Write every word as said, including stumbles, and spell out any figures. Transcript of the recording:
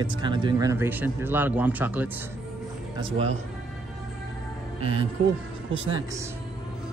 It's kind of doing renovation. There's a lot of Guam chocolates as well. And cool, cool snacks.